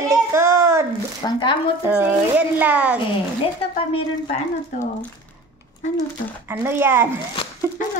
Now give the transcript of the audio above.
Likod. Pangkamot to Oh, yan lang. Okay. Dito pa, meron pa. Ano to? Ano to? Ano yan? Ano?